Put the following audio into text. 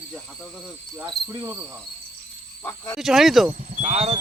কিছু হয়নি তো?